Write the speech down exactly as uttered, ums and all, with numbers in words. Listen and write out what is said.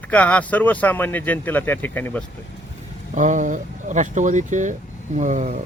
का हा सर्वसामान्य जनतेला त्या ठिकाणी बसतोय. अ, राष्ट्रवादीचे अ,